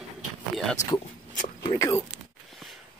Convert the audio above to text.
Yeah, that's cool. Pretty cool.